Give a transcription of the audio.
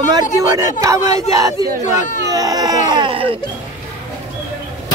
আমার জীবনের কামাই যা।